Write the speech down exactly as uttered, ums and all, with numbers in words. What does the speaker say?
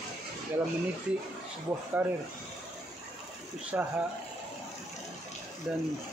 Dalam meniti sebuah karir, usaha, dan.